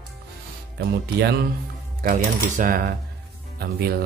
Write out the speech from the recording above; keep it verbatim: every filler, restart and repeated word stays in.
Kemudian kalian bisa ambil.